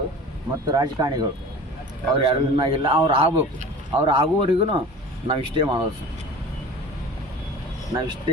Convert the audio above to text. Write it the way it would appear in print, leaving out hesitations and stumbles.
ಮತ್ತು ರಾಜಕಾರಣಿಗಳು ಅವ್ರು ಯಾರು ಇನ್ನೂ ಆಗಿಲ್ಲ. ಅವ್ರು ಆಗ್ಬೇಕು. ಅವ್ರು ಆಗುವವರೆಗೂ ನಾವು ಇಷ್ಟೇ ಮಾಡೋದು ಸರ್, ನಾವು ಇಷ್ಟೇ.